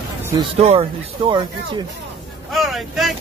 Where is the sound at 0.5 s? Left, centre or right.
Right.